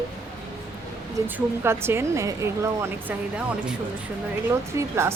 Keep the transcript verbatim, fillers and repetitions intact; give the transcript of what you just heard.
যে ঝুমকা চেন, এগুলোও অনেক চাহিদা, অনেক সুন্দর সুন্দর। এগুলো থ্রি প্লাস।